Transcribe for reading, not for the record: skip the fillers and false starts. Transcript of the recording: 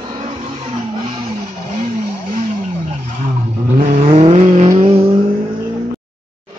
(no speech)